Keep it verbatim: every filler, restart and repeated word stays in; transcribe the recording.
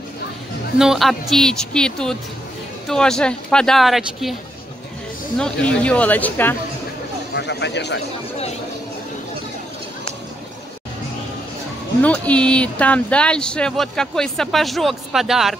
Ну, а птички тут тоже подарочки. Ну и елочка. Можно подержать. Ну и там дальше вот какой сапожок с подарком.